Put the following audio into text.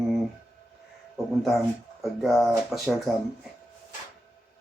pupuntahang pag pasyal sa.